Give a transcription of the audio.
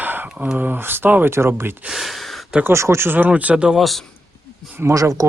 Ставить, робити. Також хочу звернутися до вас. Може, в кого